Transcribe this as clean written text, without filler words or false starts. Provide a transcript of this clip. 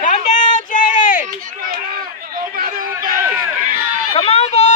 Come down, Jaden! Come on, boys!